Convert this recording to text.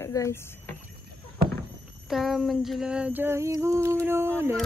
Guys, kita menjelajahi gunung.